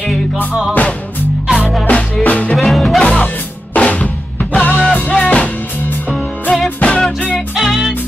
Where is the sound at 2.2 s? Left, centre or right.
Left.